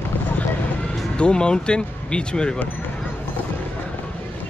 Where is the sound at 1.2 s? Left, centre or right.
Centre.